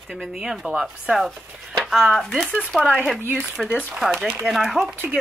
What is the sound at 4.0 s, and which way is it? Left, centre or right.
Speech, centre.